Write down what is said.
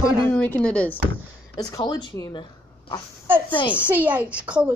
Who do you reckon it is? It's College Humor. I think. It's CH, College.